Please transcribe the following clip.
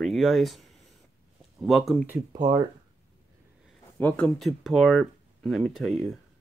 You guys, welcome to part, let me tell you.